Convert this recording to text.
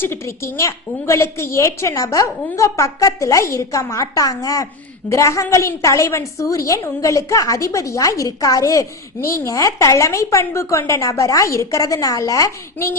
இருக்கீங்க. உங்களுக்கு ஏற்ற நபர் உங்க பக்கத்துல இருக்க மாட்டாங்க. கிரகங்களின் தலைவன் சூரியன் உங்களுக்கு அதிபதியா இருக்காரு. நீங்க தலைமை பண்பு கொண்ட நபரா இருக்கிறதுனால நீங்க